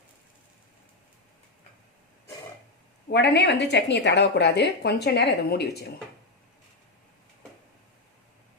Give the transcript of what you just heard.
உடனே வந்து சட்னியை தடவக்கூடாது, கொஞ்ச நேரம் இதை மூடி வச்சிருங்க.